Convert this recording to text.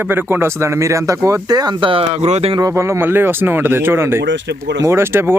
పెరుక్కుంటూ వస్తుందండి. మీరు ఎంత కోస్తే అంత గ్రోతింగ్ రూపంలో మళ్ళీ వస్తూనే ఉంటుంది. చూడండి, మూడో స్టెప్.